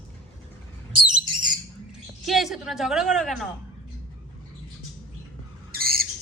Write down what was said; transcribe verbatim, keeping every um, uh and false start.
কি হয়েছে, তোমরা ঝগড়া করো কেন?